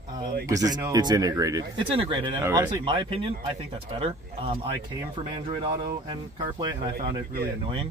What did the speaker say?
Because it's integrated. It's integrated, and honestly, my opinion, I think that's better. I came from Android Auto and CarPlay, and I found it really annoying.